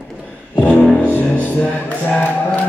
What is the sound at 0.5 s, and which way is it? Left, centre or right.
Music, left.